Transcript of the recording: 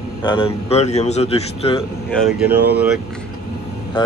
Yani bölgemize düştü. Yani genel olarak.